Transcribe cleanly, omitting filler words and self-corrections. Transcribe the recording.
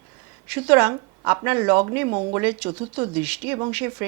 সুতরাং আপনার লগ্নে মঙ্গলের চতুর্থ দৃষ্টি এবং সে।